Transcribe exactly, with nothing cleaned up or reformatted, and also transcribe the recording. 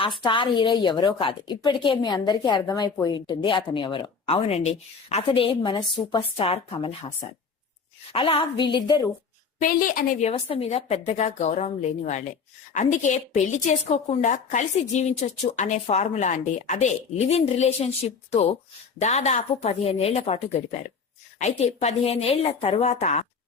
ఆ star hero ఎవరో కాదు, ఇప్పటికే మీ అందరికీ అర్థమైపోయి ఉంటుంది అతను ఎవరో. అవునండి, అతడే మన సూపర్ స్టార్ కమల్ హాసన్. అలా వీళ్ళిద్దరూ పెళ్లి అనే వ్యవస్థ మీద పెద్దగా గౌరవం లేని వాళ్లే. అందుకే పెళ్లి చేసుకోకుండా కలిసి జీవించొచ్చు అనే ఫార్ములా అండి, అదే live in relationship తో దాదాపు పదిహేనేళ్ల పాటు గడిపారు. అయితే పదిహేనేళ్ల తరువాత.